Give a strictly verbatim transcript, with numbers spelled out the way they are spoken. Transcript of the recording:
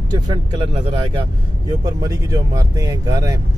Different colour नज़र आएगा। ये ऊपर मरी की जो इमारतें हैं, घर हैं।